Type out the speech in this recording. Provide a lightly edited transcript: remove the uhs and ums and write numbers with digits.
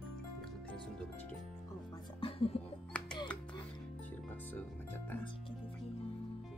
양태 순두부찌개. 어, 맞아. 시루박스 맞았다. 맛있게 드세요.